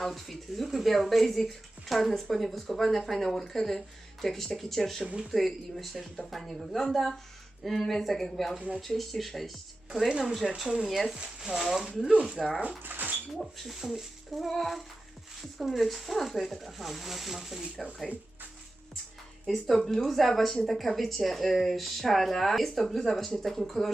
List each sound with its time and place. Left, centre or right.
0.0 s speech: centre
10.1 s speech: centre
10.6 s speech: centre
10.8 s speech: centre
12.8 s speech: right
13.4 s speech: centre
17.8 s speech: centre
19.5 s speech: centre